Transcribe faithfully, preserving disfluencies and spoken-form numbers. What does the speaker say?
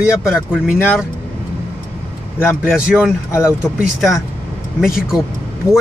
Para culminar la ampliación a la autopista México-Puebla.